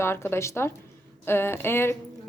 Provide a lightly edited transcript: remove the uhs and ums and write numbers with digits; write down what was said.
Arkadaşlar. Eğer